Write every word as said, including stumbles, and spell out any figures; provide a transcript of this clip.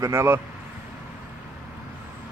Vanilla.